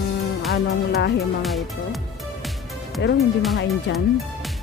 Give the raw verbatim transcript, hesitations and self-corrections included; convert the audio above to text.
Anong lahi mga ito. Pero hindi mga Indian.